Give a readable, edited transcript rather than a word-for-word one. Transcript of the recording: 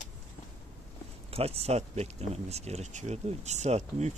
Kaç saat beklememiz gerekiyordu? 2 saat mi? 3